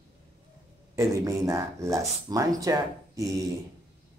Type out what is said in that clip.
Elimina las manchas y